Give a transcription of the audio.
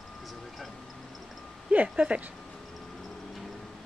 Is that okay? Yeah, perfect.